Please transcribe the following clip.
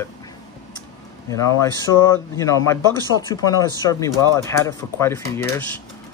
You know, I saw, you know, my Bug Assault 2.0 has served me well. I've had it for quite a few years.